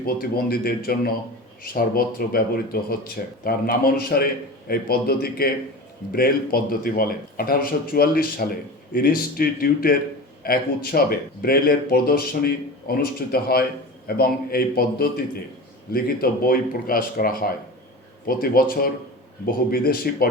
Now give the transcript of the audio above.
প্রতিবন্ধীদের জন্য সর্বত্র ব্যবহৃত হচ্ছে। তার নাম অনুসারে এই পদ্ধতিকে ব্রেল পদ্ধতি বলে। 1844 সালে ইনস্টিটিউটের এক উৎসবে ব্রেলের প্রদর্শনী অনুষ্ঠিত হয় এবং এই পদ্ধতিতে লিখিত বই প্রকাশ করা হয়। প্রতি বছর বহু বিদেশি।